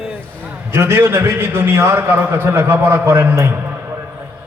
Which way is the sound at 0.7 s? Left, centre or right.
Right.